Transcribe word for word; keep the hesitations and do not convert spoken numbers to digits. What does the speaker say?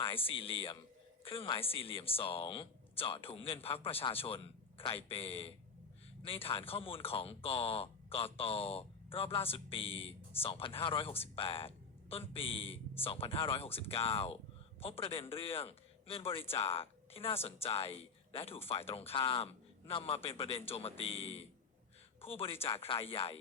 หมายสี่เหลี่ยม เครื่องหมายสี่เหลี่ยมสองเจาะถุงเงินพรรคประชาชน ใครเป ในฐานข้อมูลของกกต รอบล่าสุดปี สองพันห้าร้อยหกสิบแปด ต้นปี สองพันห้าร้อยหกสิบเก้า พบประเด็นเรื่องเงินบริจาคที่น่าสนใจและถูกฝ่ายตรงข้ามนำมาเป็นประเด็นโจมตี ผู้บริจาครายใหญ่